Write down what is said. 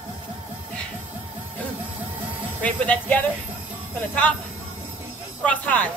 Ready to put that together? From the top, cross high.